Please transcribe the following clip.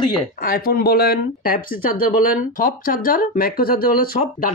দিয়ে আইফোন বলেন, type C charger বলেন, সব charger, micro charger বলেন, সব।